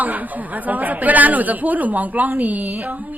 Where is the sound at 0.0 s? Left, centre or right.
Right.